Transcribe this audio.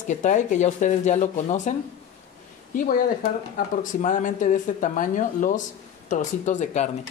Que trae, que ya ustedes ya lo conocen. Y voy a dejar aproximadamente de este tamaño los trocitos de carne.